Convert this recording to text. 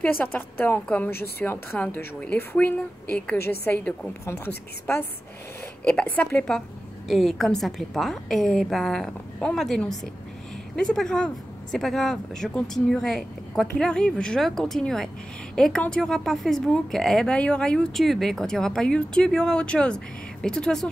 Puis à un certain temps, comme je suis en train de jouer les fouines et que j'essaye de comprendre ce qui se passe, eh ben ça plaît pas. Et comme ça plaît pas, eh ben on m'a dénoncé. Mais c'est pas grave, c'est pas grave, je continuerai. Quoi qu'il arrive, je continuerai. Et quand il n'y aura pas Facebook, eh ben il y aura YouTube. Et quand il n'y aura pas YouTube, il y aura autre chose. Mais de toute façon,